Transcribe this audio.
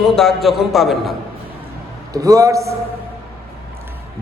দাগ জখম পাবেন না। তো ভিউয়ার্স।